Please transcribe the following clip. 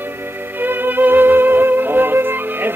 But